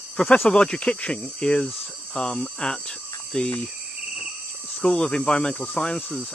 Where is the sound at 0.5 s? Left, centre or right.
Left.